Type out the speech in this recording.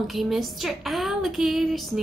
Okay, Mr. Alligator, sneak.